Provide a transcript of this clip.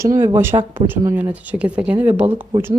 Ve Başak Burcu'nun yönetici gezegeni ve Balık Burcu'nun.